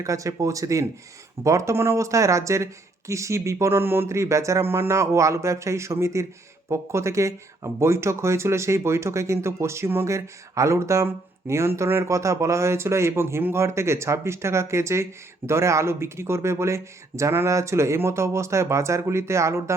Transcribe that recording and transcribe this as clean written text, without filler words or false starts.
কাছে পৌঁছে দিন। বর্তমান অবস্থায় রাজ্যের কৃষি বিপণন মন্ত্রী বেচারাম মান্না ও আলু ব্যবসায়ী সমিতির পক্ষ থেকে বৈঠক হয়েছিল। সেই বৈঠকে কিন্তু পশ্চিমবঙ্গের আলুর দাম নিয়ন্ত্রণের কথা বলা হয়েছিল এবং হিমঘর থেকে 26 টাকা কেজি দরে আলু বিক্রি করবে বলে জানানো যাচ্ছিল। এমতো অবস্থায় বাজারগুলিতে আলুর দাম।